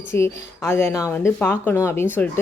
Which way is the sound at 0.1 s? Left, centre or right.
Left.